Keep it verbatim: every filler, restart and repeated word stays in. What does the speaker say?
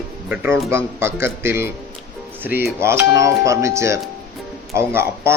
Petrol bunk பக்கத்தில் Sri Vasana furniture. அவங்க அப்பா.